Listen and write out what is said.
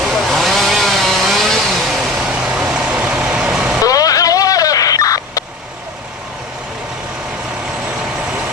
Losing water.